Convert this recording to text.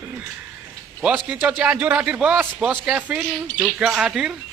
Bos Kico Cianjur hadir bos. Bos Kevin juga hadir.